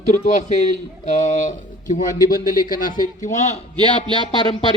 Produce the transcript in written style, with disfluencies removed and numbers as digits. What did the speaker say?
वक्तृत्व असेल किंवा निबंध लेखन असेल किंवा जे आपल्या पारंपरिक.